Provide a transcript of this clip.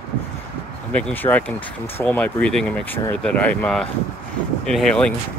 Making sure I can control my breathing and make sure that I'm inhaling.